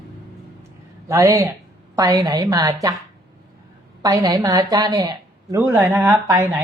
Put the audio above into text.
เราเนี่ยไปไหนมาจ๊ะ ไปไหนมาจ๊ะเนี่ย รู้เลยนะครับ ไปไหน